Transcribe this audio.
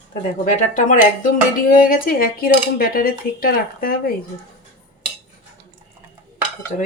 তো দেখো ব্যাটারটা আমার একদম রেডি হয়ে গেছে। একই রকম ব্যাটারের থিকটা রাখতে হবে। এই যে চলো।